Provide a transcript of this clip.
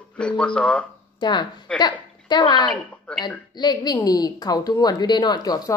เลข พ.ศ. จ้า แต่ว่าเลขวิ่งนี่เข้าทุกงวดอยู่เด้เนาะ จอบซ